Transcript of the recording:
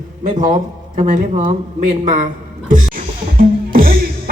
ไม่พร้อม ทำไมไม่พร้อม เมนมา